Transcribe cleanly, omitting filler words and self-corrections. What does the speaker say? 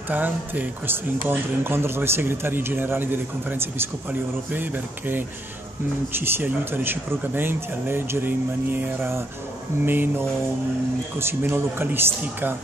Importante questo incontro, l'incontro tra i segretari generali delle conferenze episcopali europee, perché ci si aiuta reciprocamente a leggere in maniera meno localistica.